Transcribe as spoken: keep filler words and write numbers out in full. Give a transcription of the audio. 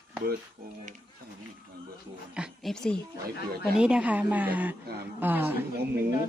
เบอร์โทรใช่ไหมเบอร์โทร อ่ะ FC ไว้เผื่อ วันนี้นะคะมาเอ่อ ซื้อหัวหมู